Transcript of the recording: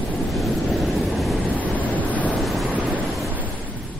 (no speech)